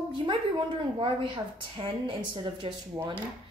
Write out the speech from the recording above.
You might be wondering why we have 10 instead of just one.